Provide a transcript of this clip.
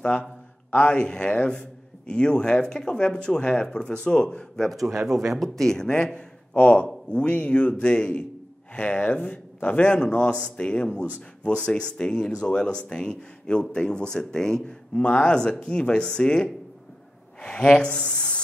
Tá? I have, you have. O que é o verbo to have, professor? O verbo to have é o verbo ter, né? Ó, we, you, they have. Tá vendo? Nós temos, vocês têm, eles ou elas têm, eu tenho, você tem. Mas aqui vai ser has.